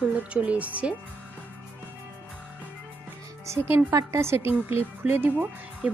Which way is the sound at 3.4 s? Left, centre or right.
Right.